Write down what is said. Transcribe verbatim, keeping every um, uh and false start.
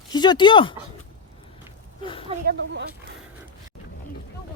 희주야, 뛰어! 다리가 너무 아파.